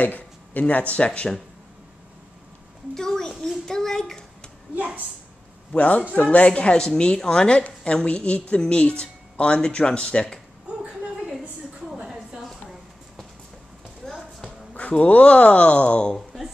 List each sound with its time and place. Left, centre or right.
0.0 s speech: left
2.9 s a child's voice: centre
5.7 s a woman's voice: left
14.0 s basketball bounce: centre
14.7 s a woman's voice: left